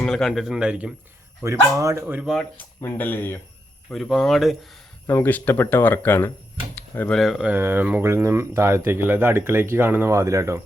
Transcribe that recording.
നിങ്ങൾ കണ്ടിട്ടുണ്ടായിരിക്കും. ഒരുപാട് ഒരുപാട് മിണ്ടല്ലേ, ഒരുപാട് നമുക്ക് ഇഷ്ടപ്പെട്ട വർക്കാണ്. അതുപോലെ മുകളിൽ നിന്നും താഴത്തേക്കുള്ള ഇത് അടുക്കളയ്ക്ക് കാണുന്ന വാതിലാട്ടോ.